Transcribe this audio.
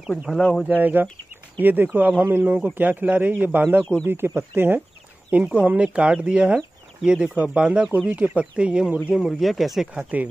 कुछ भला हो जाएगा। ये देखो अब हम इन लोगों को क्या खिला रहे हैं, ये बांधा गोभी के पत्ते हैं, इनको हमने काट दिया है। ये देखो अब बांधा गोभी के पत्ते ये मुर्गे मुर्गियाँ कैसे खाते हैं।